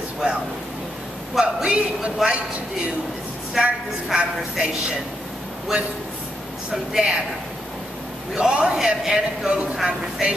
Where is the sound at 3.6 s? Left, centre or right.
Centre.